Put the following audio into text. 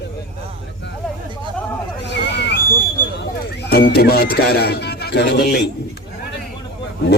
ಅಂತಿಮ ಆಟಗಾರ ಕಣದಲ್ಲಿ.